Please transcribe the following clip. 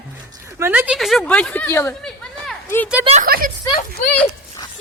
Мене тільки що вбить хотіли. І тебе хочуть все вбити.